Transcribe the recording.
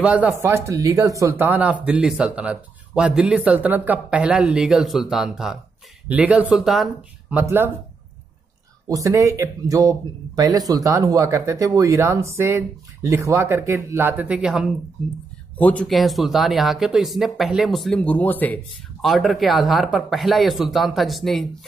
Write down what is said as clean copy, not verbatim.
Was the first legal sultan of Delhi Sultanate. वह दिल्ली सल्तनत का पहला लीगल सुल्तान था। लीगल सुल्तान मतलब उसने, जो पहले सुल्तान हुआ करते थे वो ईरान से लिखवा करके लाते थे कि हम हो चुके हैं सुल्तान यहाँ के, तो इसने पहले मुस्लिम गुरुओं से ऑर्डर के आधार पर पहला ये सुल्तान था जिसने।